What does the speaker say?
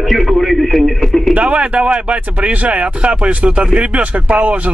Кирку в Рэдиссоне. Давай, давай, батя, приезжай, отхапаешь тут, отгребешь, как положено.